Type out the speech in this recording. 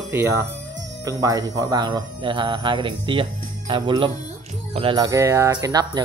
Thì trưng bày thì khỏi bàn rồi. Đây là hai cái đèn tia, hai volume. Còn đây là cái nắp nha.